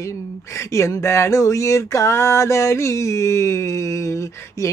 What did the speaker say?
எந்த உயிர் காதலியே.